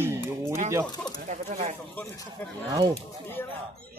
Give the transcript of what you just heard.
โอ้โหนิดเดียว เอา